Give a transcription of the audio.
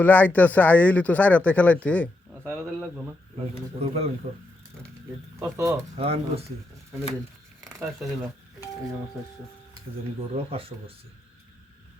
বলে আইতেছে, আইলি তো চার হাতে খেলাইতে। সারা দিন লাগতো না, লাগতো না। করবেন তো। কত? হ্যাঁ, আমি করছি। এনে দিন, 400 দিলাম। এই যে আমার 400। এই যে আমি গরু 500 করছি।